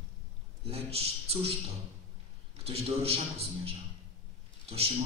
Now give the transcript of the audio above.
Lecz cóż to? Ktoś do orszaku zmierza. To Szymon.